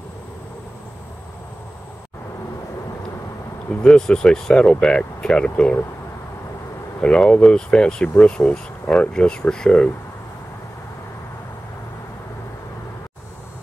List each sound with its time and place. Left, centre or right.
3.8 s speech: centre
7.0 s speech: centre